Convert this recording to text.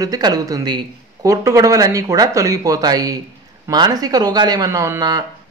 కలుగుతుంది. కోర్టు గొడవలన్నీ కూడా తొలగిపోతాయి. మానసిక రోగాలు ఏమన్నా ఉన్నా